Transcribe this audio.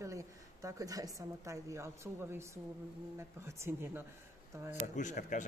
Tako da je samo taj dio, ali cugovi su neprocijenjeno. To je. Sad kužiš kad kažem.